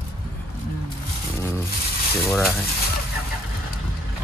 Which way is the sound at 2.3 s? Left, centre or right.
Centre.